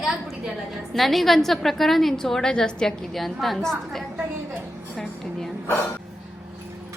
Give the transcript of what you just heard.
ನನಗನ್ಸೋ ಪ್ರಕಾರ ನೀನು ಸೋಡಾ ಜಾಸ್ತಿ ಹಾಕಿದ್ಯಾ ಅಂತ ಅನಿಸ್ತಿದೆ. ಕರೆಕ್ಟ್ ಇದೆಯಾ?